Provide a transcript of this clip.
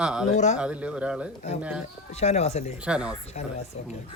നൂറ. അതിൽ ഒരാള്, പിന്നെ ഷാനവാസ് അല്ലേ? ഷാനവാസ്. ഷാനവാസ്, ഓക്കെ.